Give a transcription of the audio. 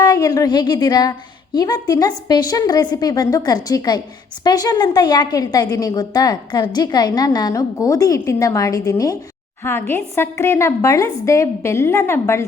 ಎಲ್ಲರೂ ಹೇಗಿದ್ದೀರಾ? ಇವತ್ತಿನ ಸ್ಪೆಷಲ್ ರೆಸಿಪಿ ಬಂದು ಕರ್ಜಿಕಾಯಿ. ಸ್ಪೆಷಲ್ ಅಂತ ಯಾಕೆ ಹೇಳ್ತಾ ಇದ್ದೀನಿ ಗೊತ್ತಾ? ಕರ್ಜಿಕಾಯಿನ ನಾನು ಗೋಧಿ ಹಿಟ್ಟಿಂದ ಮಾಡಿದ್ದೀನಿ. ಹಾಗೆ ಸಕ್ಕರೆನ ಬಳಸದೆ ಬೆಲ್ಲನ.